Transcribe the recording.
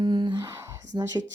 Значить,